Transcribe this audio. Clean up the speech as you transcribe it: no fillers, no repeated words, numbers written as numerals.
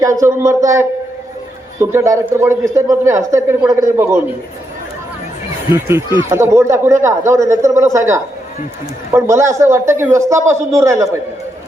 कॅन्सरहून मरतायत. तुमच्या director body दिसतात, पण तुम्ही हसतायत कडे कोणाकडे बघून. आता बोर्ड टाकू नका, जाऊ दे, नंतर मला सांगा. पण मला असं वाटतं की व्यसनापासून दूर राहायला पाहिजे.